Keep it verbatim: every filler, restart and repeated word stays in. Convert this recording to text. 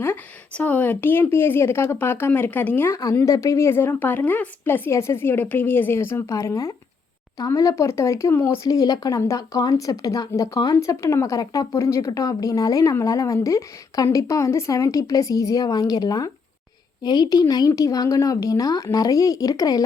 So TNPSC அதுக்காக பார்க்காம இருக்காதீங்க. அந்த ப்ரீவியஸ் இயரும் பாருங்கள், ப்ளஸ் எஸ்எஸ்சியோட ப்ரீவியஸ் இயர்ஸும் பாருங்கள். தமிழை பொறுத்த வரைக்கும் மோஸ்ட்லி இலக்கணம் தான், கான்செப்ட் தான். இந்த கான்செப்டை நம்ம கரெக்டாக புரிஞ்சுக்கிட்டோம் அப்படின்னாலே நம்மளால் வந்து கண்டிப்பாக வந்து செவன்ட்டி ப்ளஸ் ஈஸியாக வாங்கிடலாம். எயிட்டி நைன்ட்டி வாங்கணும் அப்படின்னா நிறைய இருக்கிற எல்லா.